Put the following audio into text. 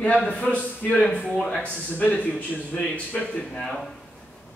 We have the first theorem for accessibility, which is very expected now.